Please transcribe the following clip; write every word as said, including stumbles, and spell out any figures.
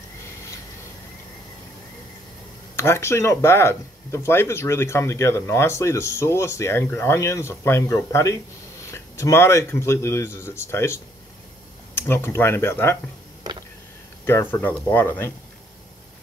Actually not bad. The flavors really come together nicely. The sauce, the angry onions, the flame grilled patty. Tomato completely loses its taste. Not complaining about that. Going for another bite, I think.